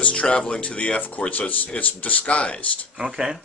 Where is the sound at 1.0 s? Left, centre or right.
Left.